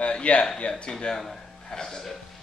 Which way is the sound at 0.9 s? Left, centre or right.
Centre.